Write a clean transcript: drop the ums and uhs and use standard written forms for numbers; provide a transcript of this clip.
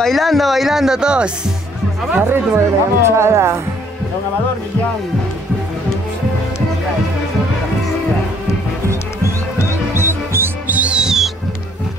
Bailando, bailando todos. Al ritmo de la hinchada. Don Amador Millán.